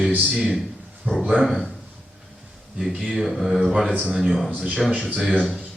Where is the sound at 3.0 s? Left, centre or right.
Centre.